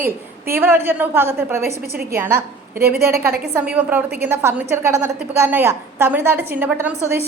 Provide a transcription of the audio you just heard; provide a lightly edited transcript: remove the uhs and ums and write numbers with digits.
തീവ്രപരിചരണ വിഭാഗത്തിൽ പ്രവേശിപ്പിച്ചിരിക്കുകയാണ്. രവിതയുടെ കടയ്ക്ക് സമീപം പ്രവർത്തിക്കുന്ന ഫർണിച്ചർ കട നടത്തിപ്പുകാരനായ തമിഴ്നാട് ചിന്നപട്ടണം സ്വദേശി.